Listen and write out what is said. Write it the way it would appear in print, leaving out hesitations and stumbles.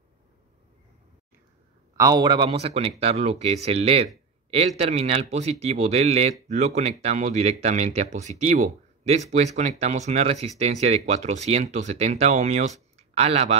Ahora vamos a conectar lo que es el LED. El terminal positivo del LED lo conectamos directamente a positivo. Después conectamos una resistencia de 470 ohmios a la base.